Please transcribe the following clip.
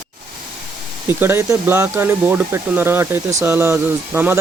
ఇక్కడైతే బ్లాక్ అని బోర్డు పెట్టున్నారు. అటైతే చాలా ప్రమాద.